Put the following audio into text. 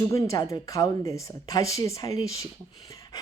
죽은 자들 가운데서 다시 살리시고.